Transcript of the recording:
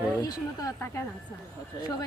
এই সময় তো তাকায় না স্যার। সবাই।